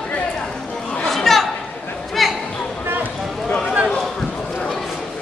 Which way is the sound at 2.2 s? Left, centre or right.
Centre.